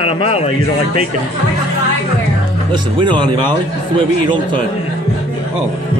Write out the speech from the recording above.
Animale, you don't like bacon. Listen, we know animale. It's the way we eat all the time. Oh.